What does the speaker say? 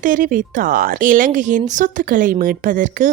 தெரிவித்தார். இலங்கையின் சொத்துக்களை மீட்பதற்கு